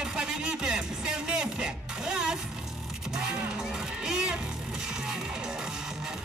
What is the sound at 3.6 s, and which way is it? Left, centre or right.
Music, centre.